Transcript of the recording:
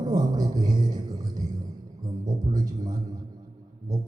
아무래도 해야 될 것 같아요. 그건 못 부르지만 못.